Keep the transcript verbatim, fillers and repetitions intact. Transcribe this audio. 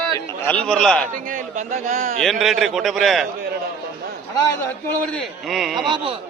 ಅಲ್ಲಿ ಬರ್ಲಾ? ಏನ್ ರೇಟ್ ರೀ ಕೋಟೆ ಬರೇ? ಅಣ್ಣ, ಇದು ಹದಿನೇಳು ಹೊಡ್ದಿ. ಹ್ಮ್. ಕಬಾಬು.